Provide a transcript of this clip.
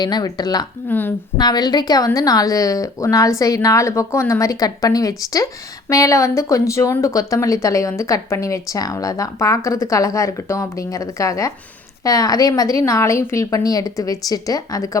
விட்டுறலாம். நான் வெள்ளரிக்காய் வந்து நாலு சைடு நாலு பக்கம் அந்த மாதிரி கட் பண்ணி வச்சுட்டு மேலே வந்து கொஞ்சோண்டு கொத்தமல்லி தழை வந்து கட் பண்ணி வச்சேன். அவ்வளோதான், பார்க்குறதுக்கு அழகாக இருக்கட்டும் அப்படிங்கிறதுக்காக. அதே மாதிரி நாளையும் ஃபில் பண்ணி எடுத்து வச்சுட்டு அதுக்கப்புறம்.